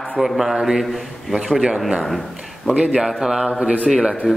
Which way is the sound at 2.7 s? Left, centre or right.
Right.